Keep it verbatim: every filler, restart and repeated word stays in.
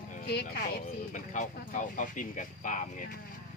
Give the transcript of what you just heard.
เค้กค่ะ แล้วก็ เอฟ ซี มันเข้าเข้าเข้าติมกับฟาร์มไง